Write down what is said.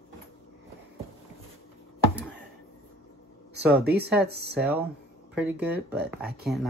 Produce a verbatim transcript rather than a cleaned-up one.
So these hats sell pretty good, but I can't.